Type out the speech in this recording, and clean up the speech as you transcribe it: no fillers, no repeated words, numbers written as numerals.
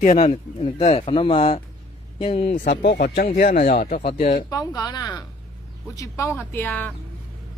Tiag no, qhov no mas yeej xav paub qhov tseeb thiab no yog rau qhov tias Paub nkawd na, kuv tsis paub hais tias.